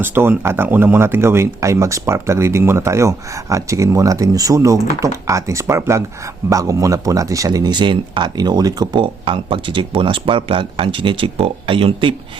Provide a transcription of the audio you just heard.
Stone. At ang una muna natin gawin ay mag spark plug reading muna tayo at checkin muna natin yung sunog nitong ating spark plug bago muna po natin siya linisin. At inuulit ko po, ang pag-check po ng spark plug, ang chinecheck po ay yung tip.